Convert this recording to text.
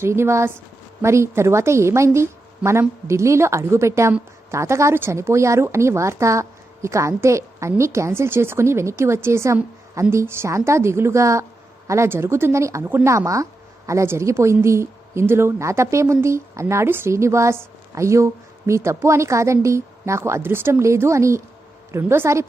శ్రీనివాస్. మరి తరువాత ఏమైంది? మనం ఢిల్లీలో అడుగుపెట్టాం. తాతగారు చనిపోయారు అని వార్త. ఇక అంతే, అన్నీ క్యాన్సిల్ చేసుకుని వెనక్కి వచ్చేశాం అంది శాంతా దిగులుగా. అలా జరుగుతుందని అనుకున్నామా? అలా జరిగిపోయింది. ఇందులో నా తప్పేముంది అన్నాడు శ్రీనివాస్. అయ్యో, మీ తప్పు అని కాదండి, నాకు అదృష్టం లేదు అని. రెండోసారి.